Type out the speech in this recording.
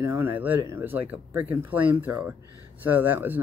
And I lit it, and it was like a freaking flamethrower. So that was